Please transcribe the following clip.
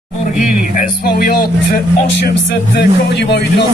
Lamborghini SVJ 800 koni, moi drodzy.